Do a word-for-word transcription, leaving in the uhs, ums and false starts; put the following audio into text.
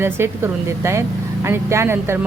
Set करून देत आहेत आणि त्यानंतर मग.